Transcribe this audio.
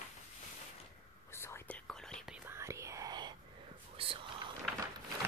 Uso i tre colori primari e uso.